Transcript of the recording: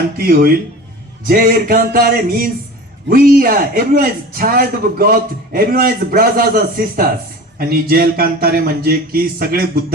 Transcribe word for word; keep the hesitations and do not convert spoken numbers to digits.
क्रांती होईल. J L Cantare means we are, everyone is child of God, everyone is brothers and sisters. आणि J L Kantare म्हणजे की सगळे बुद्ध.